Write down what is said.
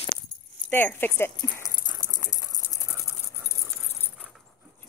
There, fixed it.